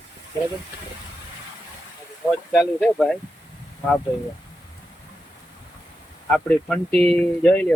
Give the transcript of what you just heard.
બરાબર? મોજ ચાલુ છે ભાઈ. વાહ ભાઈ વાહ. આપણી ફંટી જોઈ લે.